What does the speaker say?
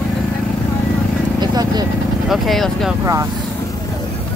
It's not the... Okay, let's go across.